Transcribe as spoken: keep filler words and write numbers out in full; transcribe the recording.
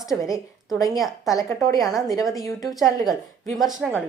വരെ തുടങ്ങിയ തലക്കെട്ടോടെയാണ് നിരവധി യൂട്യൂബ് ചാനലുകൾ വിമർശനങ്ങൾ.